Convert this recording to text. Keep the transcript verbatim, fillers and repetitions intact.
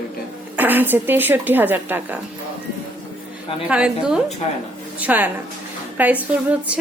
আচ্ছা, তেষট্টি হাজার টাকা। কানের দুল? ছয় আনা। ছয় আনা। প্রাইস পড়বে হচ্ছে।